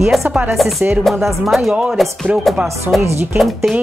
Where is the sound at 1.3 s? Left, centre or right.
Centre.